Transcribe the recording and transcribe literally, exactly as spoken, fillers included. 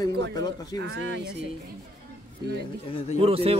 Una pelota así. Ah, sí, sí. Sí, ese señor Puro cebo.